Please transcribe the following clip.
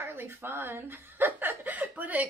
Really fun, but it